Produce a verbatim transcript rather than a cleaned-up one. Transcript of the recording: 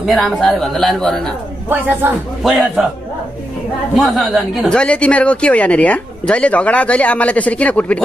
मेरो आमा साह्रै भन्दा लानु परेन। पैसा छ, पैसा छ, मसँग जाने किन? जहिले तिमीहरूको के हो यहाँनिर? यहाँ जहिले झगडा, जहिले आमालाई त्यसरी किन कुटपिट?